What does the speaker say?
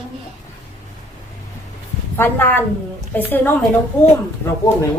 ฝันว่าไปซื้อนมให้น้องภูมิ น้องพุ่มใน